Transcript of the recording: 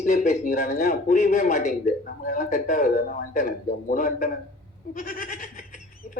பேசிக்கிறானுங்க, புரியவே மாட்டேங்குது. நமக்கு எல்லாம் செட் ஆகுது. நான் வந்துட்டேன், ஜம்முன்னு வந்துட்டேன். இப்ப.